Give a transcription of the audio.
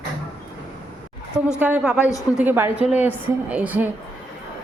তো মুস্কানের বাবা স্কুল থেকে বাড়ি চলে এসেছে, এসে।